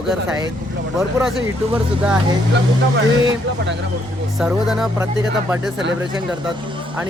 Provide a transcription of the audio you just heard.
आहेत, भरपूर असे युट्यूबर सुद्धा आहेत की सर्वजण प्रत्येकाचा बर्थडे सेलिब्रेशन करतात आणि.